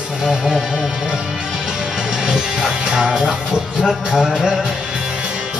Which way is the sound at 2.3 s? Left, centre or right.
Right.